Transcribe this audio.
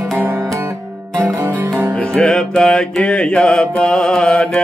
Shqiptar ke jaban.